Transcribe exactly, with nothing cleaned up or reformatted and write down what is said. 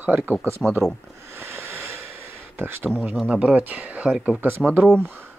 Харьков космодром. Так что можно набрать Харьков космодром.